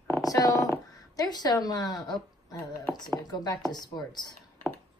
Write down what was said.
So there's some, let's see, go back to sports.